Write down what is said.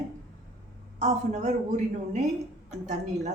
Half an hour ஊறினோடனே அந்த தண்ணியெல்லாம்.